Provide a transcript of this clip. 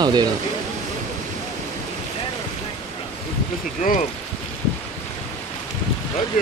Дера. It's a drum. Might be.